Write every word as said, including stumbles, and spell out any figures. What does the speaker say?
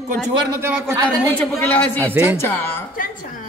Con Sugar no te va a costar mucho porque le vas a decir ¿Así? Chancha. Chancha.